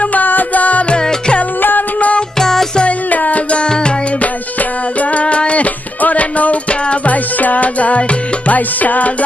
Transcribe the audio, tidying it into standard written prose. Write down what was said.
মাজারে খেলার নৌকা চইলা যায়, বাসা যায়, ওরে নৌকা বাসা যায়, বাসা।